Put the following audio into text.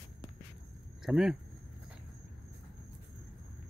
Come here.